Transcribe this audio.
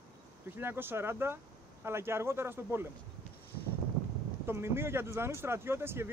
Το 1940, αλλά και αργότερα στον πόλεμο. Το μνημείο για τους Δανούς στρατιώτες.